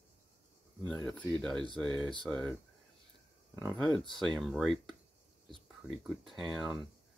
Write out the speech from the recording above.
Need a few days there. So, and I've heard Siem Reap is a pretty good town.